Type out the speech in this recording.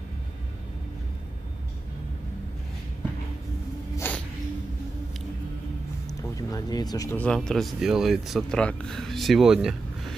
Будем надеяться, что завтра сделается трак. Сегодня.